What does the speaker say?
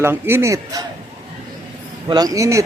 Walang init. Walang init.